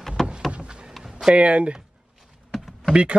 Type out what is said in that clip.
And because